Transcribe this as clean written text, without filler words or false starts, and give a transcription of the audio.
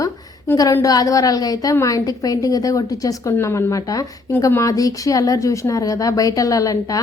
ఇంకా 2 ఆదివారాలుగా అయితే మా ఇంటికి పెయింటింగ్ అయితే కొట్టించేసుకుంటున్నాం అనమాట. ఇంకా మా దీక్ష అల్లరి చూసినారు కదా, బయట వెళ్ళాలంట.